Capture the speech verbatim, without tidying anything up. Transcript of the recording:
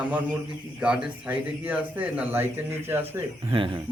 আমার মুরগি কি গার্ডের সাইডে গিয়ে আছে না লাইটের নিচে আছে। হ্যাঁ হ্যাঁ।